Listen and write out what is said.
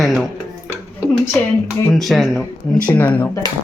ಹಣ್ಣು. ಹುಣಸೆ ಹಣ್ಣು. ಹುಣಸೆ ಹಣ್ಣು, ಹುಣಸಿನ ಹಣ್ಣು.